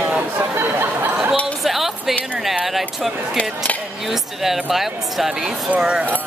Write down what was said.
Well, it was off the internet. I took it and used it at a Bible study for